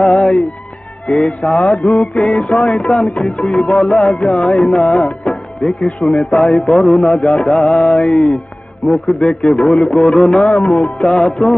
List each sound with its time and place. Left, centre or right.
1.2 s music: left
6.4 s music: centre
8.8 s a man's voice: centre
10.6 s music: left